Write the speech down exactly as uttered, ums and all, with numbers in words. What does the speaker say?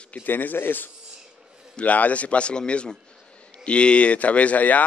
Que tienes é isso. La Ásia se passa o mesmo. E talvez allá.